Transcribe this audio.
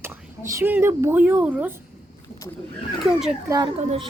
Şimdi boyuyoruz. İlk öncelikle arkadaşlar.